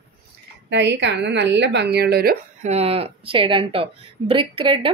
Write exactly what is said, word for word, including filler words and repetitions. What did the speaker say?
ഈ കാണുന്ന നല്ല ഭംഗിയുള്ളൊരു ഷെയ്ഡാണ് കേട്ടോ. ബ്രിക്ക് റെഡും.